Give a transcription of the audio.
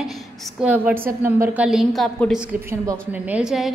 WhatsApp number का link आपको description box में मिल जाएगा।